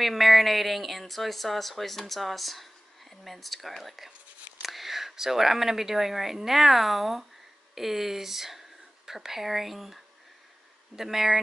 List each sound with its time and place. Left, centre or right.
0.0 s a woman's voice: centre
11.0 s speech: centre